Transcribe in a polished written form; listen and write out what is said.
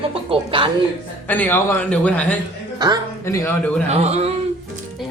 มาประกบกัน อันนี้เอาก่อนเดี๋ยวกูถ่ายให้ อะ อันนี้เอาเดี๋ยวกูถ่ายให้ อ๋อ